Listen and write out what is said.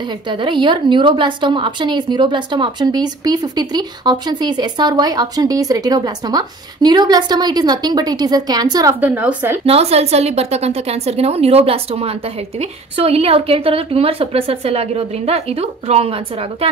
ಹೇಳ್ತಾ ಇದ್ದಾರೆ. Here neuroblastoma, option A is neuroblastoma, option B is P53, option C is SRY, option D is retinoblastoma. Neuroblastoma, it is nothing but it is a cancer of the nerve cell. Nerve cells ಅಲ್ಲಿ ಬರ್ತಕ್ಕಂಥ ಕ್ಯಾನ್ಸರ್ಗೆ ನಾವು ನ್ಯೂರೋಬ್ಲಾಸ್ಟೋಮಾ ಅಂತ ಹೇಳ್ತೀವಿ. So ಇಲ್ಲಿ ಅವ್ರು ಕೇಳ್ತಾ ಇರೋದು tumour suppressor cell ಆಗಿರೋದ್ರಿಂದ ಇದು ರಾಂಗ್ ಆನ್ಸರ್ ಆಗುತ್ತೆ.